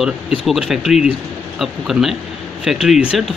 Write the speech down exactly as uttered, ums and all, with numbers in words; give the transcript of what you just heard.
और इसको अगर फैक्ट्री आपको करना है फैक्ट्री रीसेट, तो।